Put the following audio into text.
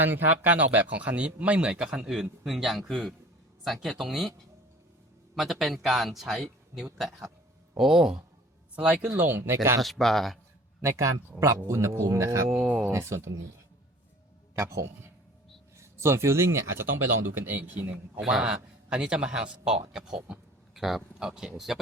ครับการออกแบบของคันนี้ไม่เหมือนกับคันอื่นหนึ่งอย่างคือสังเกตตรงนี้ มันจะเป็นการใช้นิ้วแตะครับ โอ้ สไลด์ขึ้นลงใน เป็น การ touch bar ในการปรับอุณหภูมินะครับ โอ้ ในส่วนตรงนี้ครับผม ส่วน feeling เนี่ยอาจจะต้องไปลองดูกันเองอีกทีหนึ่งเพราะว่าคันนี้จะมาทางสปอร์ตกับผม ครับ โอเคเดี๋ยวไป